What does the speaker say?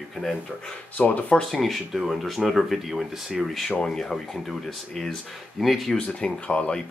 You can enter. So the first thing you should do, and there's another video in the series showing you how you can do this, is you need to use a thing called